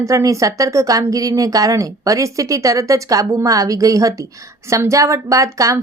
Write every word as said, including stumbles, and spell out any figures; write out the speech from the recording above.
તંત્રની સતર્ક કામગીરીને કારણે પરિસ્થિતિ તરત જ કાબૂમાં આવી ગઈ હતી. સમજાવટ બાદ કામ.